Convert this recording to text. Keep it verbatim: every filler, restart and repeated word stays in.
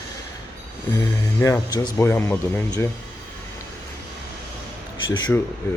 Ee, ne yapacağız boyanmadan önce? İşte şu e,